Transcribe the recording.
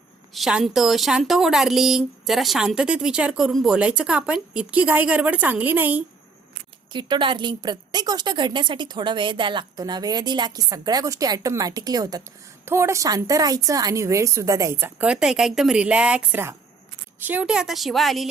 शांत शांत हो डार्लिंग, जरा शांततेत विचार करून बोलायचं का आपण? इतकी घाई गडबड चांगली नाही. किट्टो डार्लिंग, प्रत्येक गोष्ट घडण्यासाठी थोडा वेळ द्यायला लागतो ना. वेळ दिला की सगळ्या गोष्टी ॲटोमॅटिकली होतात. थोडं शांत राहायचं आणि वेळ सुद्धा द्यायचा, कळतंय का? एकदम रिलॅक्स राहा. शेवटी आता शिवा आलेली.